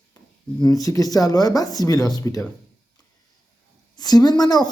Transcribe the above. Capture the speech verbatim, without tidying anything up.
চিকিৎসালয় বা civil hospital. Civil মানে।